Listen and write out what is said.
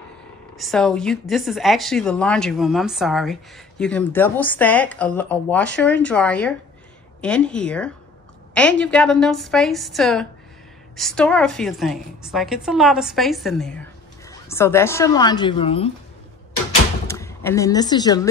So this is actually the laundry room. I'm sorry. You can double stack a washer and dryer in here, and you've got enough space to store a few things. Like, it's a lot of space in there. So that's your laundry room. And then this is your